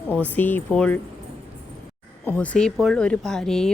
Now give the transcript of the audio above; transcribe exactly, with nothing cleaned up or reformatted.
Aussie ഇപ്പോൾ Aussie ഇപ്പോൾ ഒരു ഭാര്യയെയും.